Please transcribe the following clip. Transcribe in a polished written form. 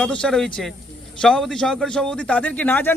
সদস্য রয়েছে, সভাপতি, সহকারী সভাপতি, তাদেরকে না জানিয়ে।